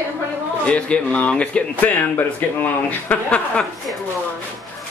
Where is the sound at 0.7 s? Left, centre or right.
Centre.